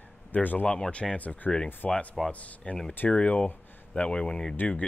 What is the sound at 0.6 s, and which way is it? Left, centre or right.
Speech, centre.